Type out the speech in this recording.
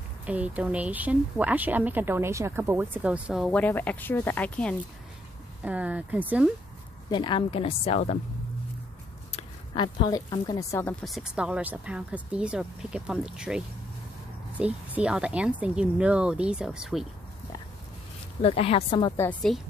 A donation. Well, actually, I make a donation a couple weeks ago, so whatever extra that I can consume, then I'm gonna sell them. I'm gonna sell them for $6 a pound because these are picked from the tree. See all the ants, and you know these are sweet. Yeah. Look, I have some of the, see,